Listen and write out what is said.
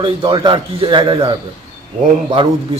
এই দলটা আর কি জায়গায় দাঁড়াবে? বোম বারুদ।